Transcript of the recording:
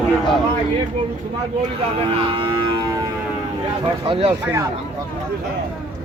তোমার গরু যাবে না। 8.5।